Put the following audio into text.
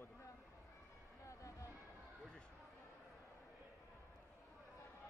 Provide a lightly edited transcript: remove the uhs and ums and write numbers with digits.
Да. Kužiš?